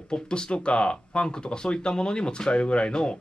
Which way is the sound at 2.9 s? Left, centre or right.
Left.